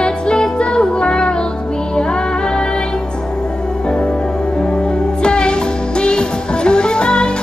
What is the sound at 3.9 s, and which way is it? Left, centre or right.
Music, left.